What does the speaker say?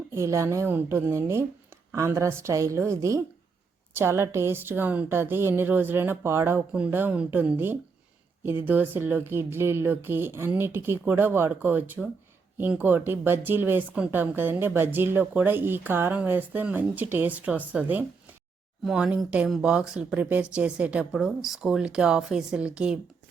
ఇలానే ఉంటుందండి. ఆంధ్ర స్టైలు ఇది చాలా టేస్ట్గా ఉంటుంది. ఎన్ని రోజులైనా పాడవకుండా ఉంటుంది. ఇది దోశల్లోకి, ఇడ్లీల్లోకి అన్నిటికీ కూడా వాడుకోవచ్చు. ఇంకోటి బజ్జీలు వేసుకుంటాం కదండి, బజ్జీల్లో కూడా ఈ కారం వేస్తే మంచి టేస్ట్ వస్తుంది. మార్నింగ్ టైం బాక్సులు ప్రిపేర్ చేసేటప్పుడు స్కూల్కి, ఆఫీసులకి.